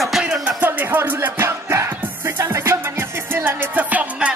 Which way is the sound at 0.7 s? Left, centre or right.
Right.